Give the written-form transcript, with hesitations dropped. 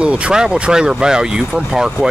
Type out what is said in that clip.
Little travel trailer value from Parkway